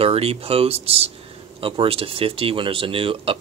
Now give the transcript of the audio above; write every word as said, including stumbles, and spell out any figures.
thirty posts, upwards to fifty when there's a new up.